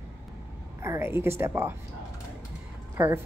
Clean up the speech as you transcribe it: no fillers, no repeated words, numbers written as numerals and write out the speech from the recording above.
All right, you can step off. Perfect.